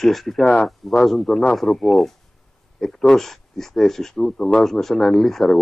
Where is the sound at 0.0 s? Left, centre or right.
Centre.